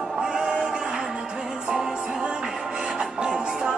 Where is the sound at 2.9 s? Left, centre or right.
Right.